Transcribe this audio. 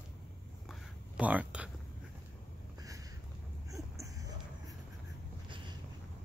Park.